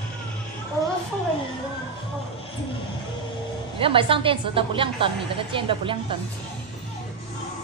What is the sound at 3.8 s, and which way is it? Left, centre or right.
A woman's voice, centre.